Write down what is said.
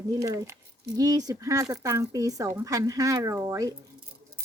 นี่เลย 25 สตางค์ปี 2500